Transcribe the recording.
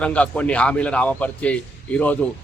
కొన్ని హామీలను అమలుపరిచి ఈరోజు.